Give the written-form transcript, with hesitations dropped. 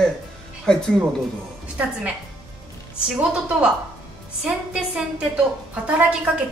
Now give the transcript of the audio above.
はい、次もどうぞ。 2つ目、仕事とは先手先手と働きかけ。